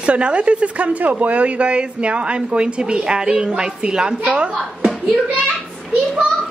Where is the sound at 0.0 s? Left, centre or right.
Right.